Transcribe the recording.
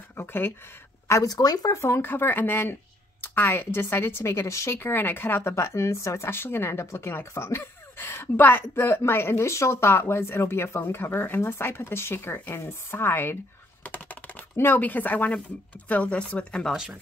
Okay. I was going for a phone cover and then I decided to make it a shaker and I cut out the buttons. So it's actually going to end up looking like a phone. But my initial thought was it'll be a phone cover unless I put the shaker inside. No, because I want to fill this with embellishments.